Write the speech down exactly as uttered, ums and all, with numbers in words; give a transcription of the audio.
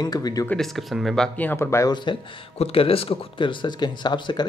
Video के description में। बाकी यहाँ पर बाय और सेल खुद के रिस्क खुद के रिसर्च के हिसाब से करें।